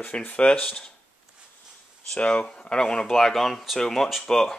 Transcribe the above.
Everything first, so I don't want to blag on too much, but